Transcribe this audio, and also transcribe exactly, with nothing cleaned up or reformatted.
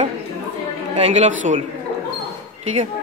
Angle of soul, ठीक है।